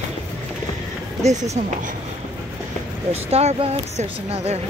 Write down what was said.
This is a mall. There's Starbucks, there's another.